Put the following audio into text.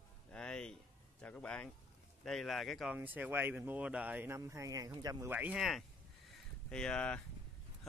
Đây, chào các bạn. Đây là cái con xe quay mình mua đời năm 2017 ha. Thì.